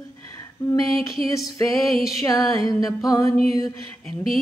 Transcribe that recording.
Make his face shine upon you and be